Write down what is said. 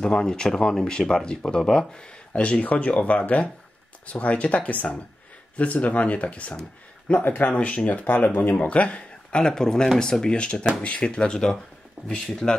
Zdecydowanie czerwony mi się bardziej podoba. A jeżeli chodzi o wagę, słuchajcie, takie same. Zdecydowanie takie same. No, ekranu jeszcze nie odpalę, bo nie mogę, ale porównajmy sobie jeszcze ten wyświetlacz do wyświetlacza.